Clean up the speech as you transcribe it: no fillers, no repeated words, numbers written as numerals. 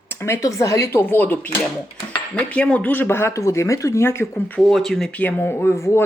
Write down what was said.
Ми то взагалі-то воду п'ємо. Ми п'ємо дуже багато води. Ми тут ніяких компотів не п'ємо, воду.